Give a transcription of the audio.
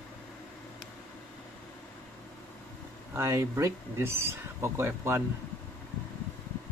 I break this Poco F1.